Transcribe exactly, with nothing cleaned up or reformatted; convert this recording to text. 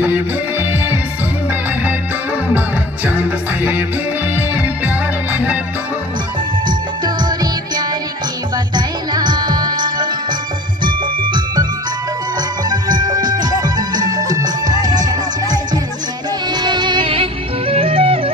भी सुंदर है तू, चांद से भी प्यारी है तू। तोरी प्यार की बताइला। झर झर झर झर।